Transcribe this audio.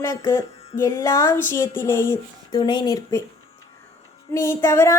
உனக்கு எல்லா விஷயத்திலேயும் துணை நிற்பேன். நீ தவறான.